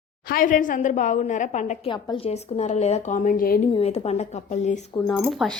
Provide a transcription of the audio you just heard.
Hi friends, అందరు బాగున్నారా? పండక్కి అప్పలు చేసుకున్నారా లేదా కామెంట్ చేయండి. మేమైతే పండక్కి అప్పలు చేసుకున్నాము. ఫస్ట్.